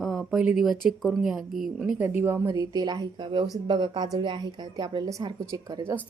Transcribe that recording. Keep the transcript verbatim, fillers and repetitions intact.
पहिले दिवा चेक करून घ्या की नाही का दिवामध्ये तेल आहे का, व्यवस्थित बघा, काजळी आहे का, ते आपल्याला सारखं चेक करायचं असतं.